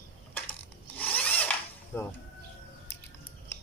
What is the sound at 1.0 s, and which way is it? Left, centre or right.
Drill, centre.